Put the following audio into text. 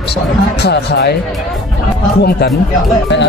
ၶႃႉၶၢႆႁူမ်ႈၵၼ် ဢၼ်